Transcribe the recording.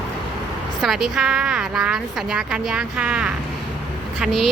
สวัสดีค่ะ ร้านสัญญาการยางค่ะ คันนี้